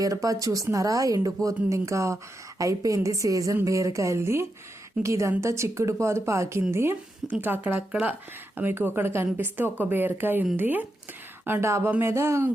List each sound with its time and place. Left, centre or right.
0.0 s a woman's voice: right